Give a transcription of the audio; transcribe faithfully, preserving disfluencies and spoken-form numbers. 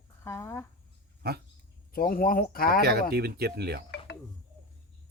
ขา สองหัวหกขา แค่ แล้วว่า ก็ตีเป็นเจ็ดนี่แหละ